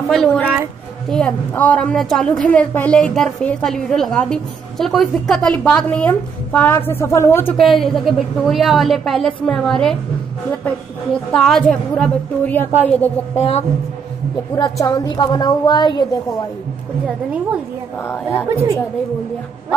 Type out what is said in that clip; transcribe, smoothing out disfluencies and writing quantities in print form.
सफल हो रहा है, ठीक है। और हमने चालू करने से पहले इधर फेस वाली वीडियो लगा दी, चलो कोई दिक्कत वाली बात नहीं है। हम फटाक से सफल हो चुके हैं। जैसे कि विक्टोरिया वाले पैलेस में हमारे ये ताज है पूरा विक्टोरिया का, ये देख सकते हैं आप, ये पूरा चांदी का बना हुआ है। ये देखो भाई, कुछ ज्यादा नहीं बोल दिया? हाँ यार, कुछ ज्यादा ही बोल दिया।